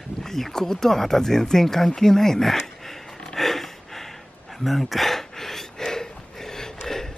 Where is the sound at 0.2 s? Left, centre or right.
Centre.